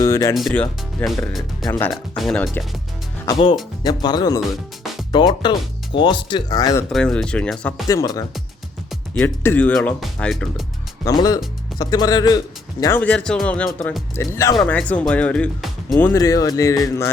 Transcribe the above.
2 രൂപ, 2.5, 2.5 അങ്ങനെ വയ്ക്കാം. അപ്പോൾ ഞാൻ പറഞ്ഞു വന്നത് ടോട്ടൽ കോസ്റ്റ് ആയത് എത്രയെന്ന് ചോദിച്ചു കഴിഞ്ഞാൽ സത്യം പറഞ്ഞാൽ 8 രൂപയോളം ആയിട്ടുണ്ട്. നമ്മൾ സത്യം പറഞ്ഞാൽ ഒരു ഞാൻ വിചാരിച്ചതെന്ന് പറഞ്ഞാൽ എത്ര എല്ലാം കൂടെ മാക്സിമം പോയാൽ ഒരു 3 രൂപയോ അല്ലെങ്കിൽ.